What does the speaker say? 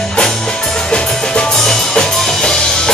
(no speech)